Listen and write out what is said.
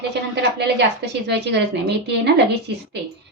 त्याच्यानंतर आपल्याला जास्त शिजवायची गरज नाही, मेथी आहे ना लगेच शिजते.